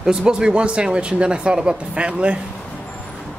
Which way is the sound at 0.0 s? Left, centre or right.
Centre.